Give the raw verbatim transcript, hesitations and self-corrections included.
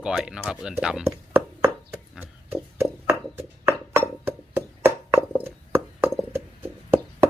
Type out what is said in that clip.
ก้อยเนาะครับ เอิ้นตำ อ่ะ